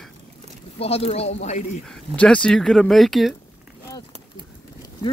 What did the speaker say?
Father Almighty. Jesse, you gonna make it? Yes.